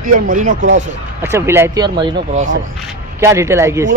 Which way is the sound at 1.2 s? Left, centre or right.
Centre.